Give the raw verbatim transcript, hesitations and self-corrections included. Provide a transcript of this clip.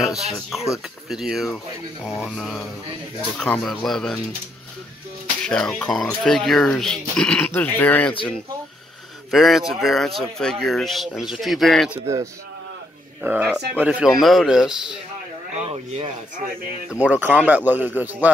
This is a quick video on uh, Mortal Kombat eleven Shao Kahn figures. There's variants and variants and variants of figures, and there's a few variants of this. Uh, but if you'll notice, oh yeah, the Mortal Kombat logo goes left.